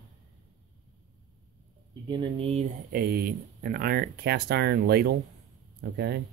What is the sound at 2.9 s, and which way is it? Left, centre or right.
Speech, right.